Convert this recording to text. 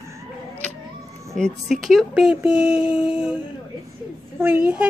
It's a cute baby. Where you headed?